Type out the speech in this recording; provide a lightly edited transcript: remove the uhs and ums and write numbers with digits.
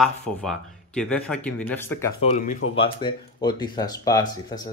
Άφοβα και δεν θα κινδυνεύσετε καθόλου, μη φοβάστε ότι θα σπάσει. Θα σας